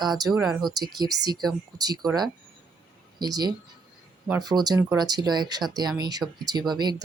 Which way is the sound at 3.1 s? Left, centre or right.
Centre.